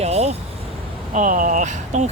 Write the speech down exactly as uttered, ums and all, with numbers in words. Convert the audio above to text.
ดี๋ยว เอ่อต้อง